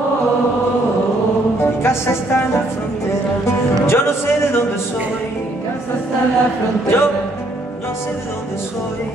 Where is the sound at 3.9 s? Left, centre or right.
Left.